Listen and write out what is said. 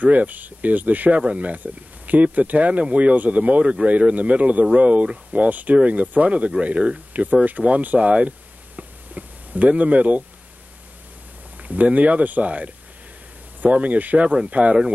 Drifts is the chevron method. Keep the tandem wheels of the motor grader in the middle of the road while steering the front of the grader to first one side, then the middle, then the other side, forming a chevron pattern.